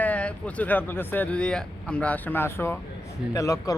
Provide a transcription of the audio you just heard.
প্রচুর খারাপ লাগতেছে। যদি আমরা আসামে আসো তা লক।